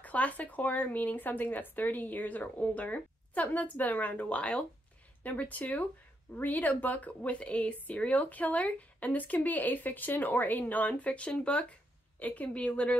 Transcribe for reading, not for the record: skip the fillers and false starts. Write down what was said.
Classic horror meaning something that's 30 years or older, something that's been around a while. Number two, read a book with a serial killer, and this can be a fiction or a non-fiction book. It can be literally